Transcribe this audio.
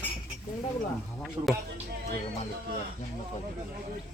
মালিক।